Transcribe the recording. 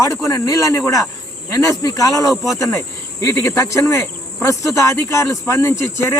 వాడుకునే నీళ్ళన్నీ కూడా ఎన్ఎస్పి కాలువలో పోతున్నాయి. వీటికి తక్షణమే ప్రస్తుత అధికారులు స్పందించి చర్య.